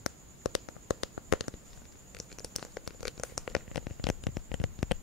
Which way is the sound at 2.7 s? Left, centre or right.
Left.